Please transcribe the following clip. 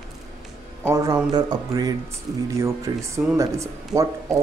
All-rounder upgrades video pretty soon. That is what